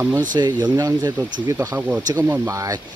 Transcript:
한 번씩 영양제도 주기도 하고 지금은 많이.